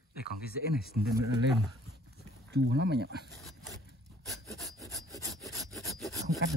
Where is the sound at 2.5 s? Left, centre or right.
Right.